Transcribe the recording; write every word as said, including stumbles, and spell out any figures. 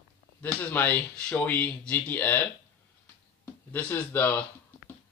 This is my Shoei G T Air. This is the